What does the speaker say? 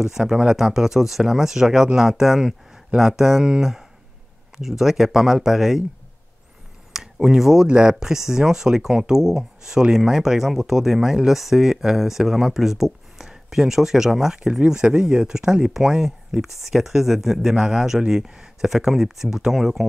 Simplement la température du filament. Si je regarde l'antenne, je vous dirais qu'elle est pas mal pareille. Au niveau de la précision sur les contours, sur les mains par exemple, autour des mains, là c'est vraiment plus beau. Puis il y a une chose que je remarque, lui, vous savez, il y a tout le temps les points, les petites cicatrices de démarrage, là, ça fait comme des petits boutons là, qu'on